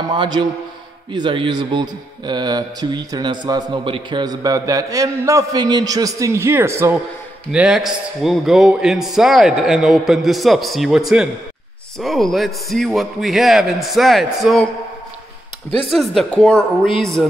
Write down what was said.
module. These are usable two Ethernet slots, nobody cares about that, and nothing interesting here. So next we'll go inside and open this up, see what's in. So let's see what we have inside. So this is the core reason.